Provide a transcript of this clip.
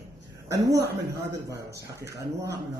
أنواع من هذا الفيروس، حقيقة أنواع من.